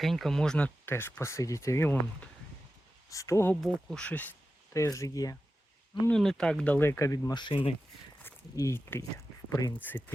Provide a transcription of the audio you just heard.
Тихенько можна теж посидіти. І вон з того боку щось теж є. Ну, не так далеко від машини і йти, в принципі.